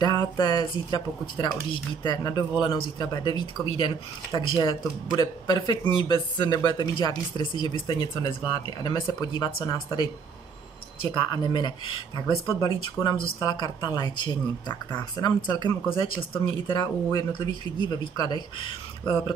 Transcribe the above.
Dáte. Zítra, pokud teda odjíždíte na dovolenou, zítra bude devítkový den, takže to bude perfektní, nebudete mít žádný stresy, že byste něco nezvládli. A jdeme se podívat, co nás tady čeká a nemine. Tak ve spod balíčku nám zůstala karta léčení. Tak ta se nám celkem ukazuje často, mě i teda u jednotlivých lidí ve výkladech,